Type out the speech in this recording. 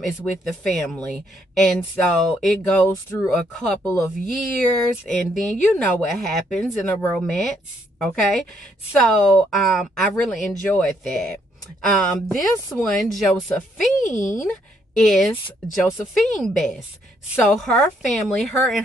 Is with the family. And so it goes through a couple of years, and then you know what happens in a romance. Okay, so I really enjoyed that. This one, Josephine, is Josephine Best. So her family, her and